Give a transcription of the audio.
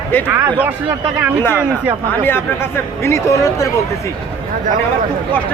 এইটুকু কইলাম। 10,000 টাকা আমি চেয়ে না, না, আমি নিছি আপনার কাছ থেকে। আপনার কাছে বিনীত অনুরোধ করে বলতেছি, মানে আমার খুব কষ্ট।